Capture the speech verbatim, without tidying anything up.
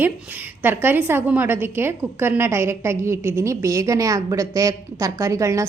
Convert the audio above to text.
ತರಕಾರಿ ಸಾಗು ಮಾಡೋದಕ್ಕೆ ಕುಕ್ಕರ್ನ ಡೈರೆಕ್ಟಾಗಿ ಇಟ್ಟಿದ್ದೀನಿ, ಬೇಗನೆ ಆಗಿಬಿಡುತ್ತೆ. ತರಕಾರಿಗಳನ್ನ.